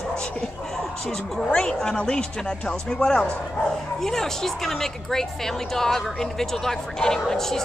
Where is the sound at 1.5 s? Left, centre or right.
Centre.